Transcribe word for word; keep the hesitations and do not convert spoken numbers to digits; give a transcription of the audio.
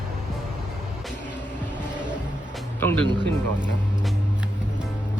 ต้องดึงขึ้นก่อนนะ